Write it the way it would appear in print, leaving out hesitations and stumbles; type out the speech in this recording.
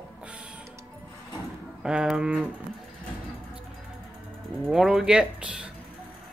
What do we get?